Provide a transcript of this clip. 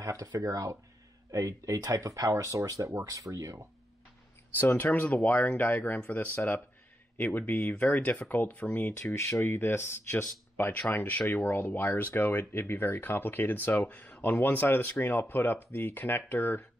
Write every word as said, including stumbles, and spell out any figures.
Have to figure out a, a type of power source that works for you. So in terms of the wiring diagram for this setup, it would be very difficult for me to show you this just by trying to show you where all the wires go. It, it'd be very complicated. So on one side of the screen, I'll put up the connector.